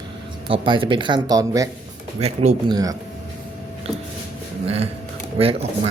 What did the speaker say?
ต่อไปจะเป็นขั้นตอนแว็กรูปเหงือก นะแว็กออกมา